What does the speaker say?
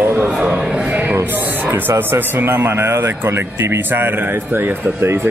Pues quizás es una manera de colectivizar. Mira, esta y hasta te dice.